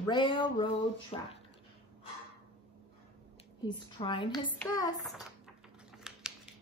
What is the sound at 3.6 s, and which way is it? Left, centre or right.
A woman's voice, centre.